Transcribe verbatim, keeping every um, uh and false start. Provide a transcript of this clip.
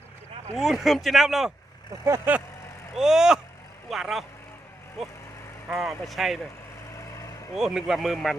อู้ลืมจีนับแล้ว โอ้ ว่าเรา โอ้ อ๋อไม่ใช่เลย โอ้นึกว่ามือมัน